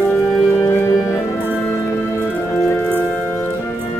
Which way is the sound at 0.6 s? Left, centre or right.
Left.